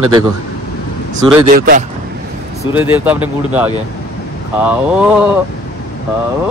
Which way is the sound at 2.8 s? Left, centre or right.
Centre.